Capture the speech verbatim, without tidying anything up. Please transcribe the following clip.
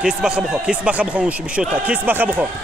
Кисть баха бухо, кисть баха бухо, бишота, кисть баха бухо.